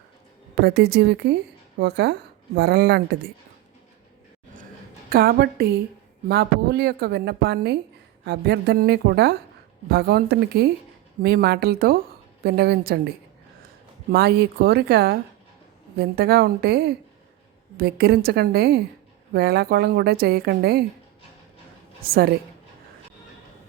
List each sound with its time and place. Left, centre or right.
0.6 s a woman's voice: right
5.0 s a woman's voice: right
14.1 s speech: right
22.0 s speech: right